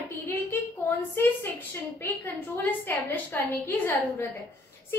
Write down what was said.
Material के कौन से सेक्शन पे कंट्रोल एस्टेब्लिश करने की जरूरत है।